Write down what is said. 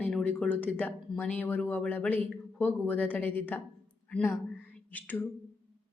ನೋಡಿಕೊಳ್ಳುತ್ತಿದ್ದ. ಮನೆಯವರು ಅವಳ ಬಳಿ ಹೋಗುವುದ ತಡೆದಿದ್ದ. ಅಣ್ಣ, ಇಷ್ಟು.